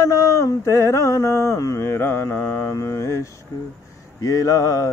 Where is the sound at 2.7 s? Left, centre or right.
Left.